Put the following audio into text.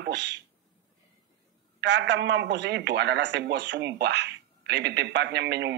Mampus. Kata mampus itu adalah sebuah sumpah. Lebih tepatnya.